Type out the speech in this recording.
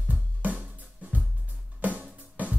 (no speech)